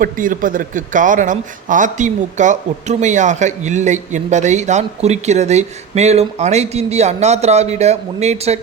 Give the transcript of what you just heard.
இருப்பதற்கு காரணம் அதிமுக ஒற்றுமையாக இல்லை என்பதை தான் குறிக்கிறது. மேலும் அனைத்திந்திய அண்ணா திராவிட முன்னேற்ற